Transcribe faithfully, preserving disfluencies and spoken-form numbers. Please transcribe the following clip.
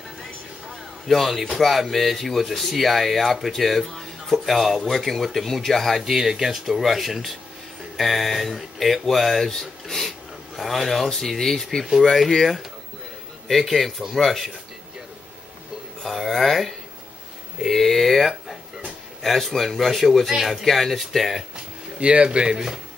The only problem is he was a C I A operative for, uh, working with the Mujahideen against the Russians. And it was, I don't know, see these people right here? It came from Russia. All right? Yep. That's when Russia was in Afghanistan. Yeah, baby.